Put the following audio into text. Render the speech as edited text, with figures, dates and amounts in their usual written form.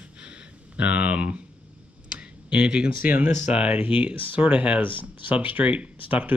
And if you can see on this side, he sort of has substrate stuck to